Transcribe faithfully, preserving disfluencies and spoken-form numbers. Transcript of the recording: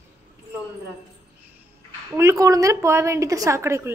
உள்ள விழுந்துடாது. உள்ளுக்கு விழுந்துன்னு போக வேண்டியது சாக்கடைக்குள்ள.